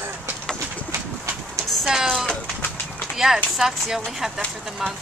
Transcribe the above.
So, yeah, it sucks you only have that for the month.